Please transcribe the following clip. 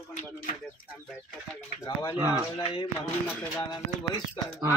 गावाले अडवला आहे म्हणून मतदानानं बहिष्कार.